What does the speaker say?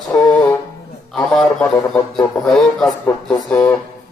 আমার মনের মধ্যে ভয়ে কাজ করতেছে।